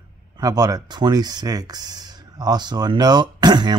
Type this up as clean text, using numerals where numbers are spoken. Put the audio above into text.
How about a 26? Also a no. And